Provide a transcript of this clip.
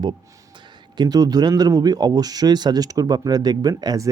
কিন্তু ধুরন্ধর মুভি অবশ্যই সাজেস্ট করবো, আপনারা দেখবেন অ্যাজ।